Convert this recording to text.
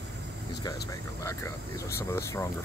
These guys may go back up. These are some of the stronger